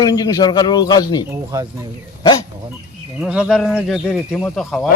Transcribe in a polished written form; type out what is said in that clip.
Engine সরকারের কাজ নেই। ও কাজ নেই। হ্যাঁ। এখন জনসাধারণের যদি রীতিমতো খাওয়ার।